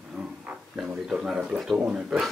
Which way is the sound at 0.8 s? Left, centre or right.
Centre.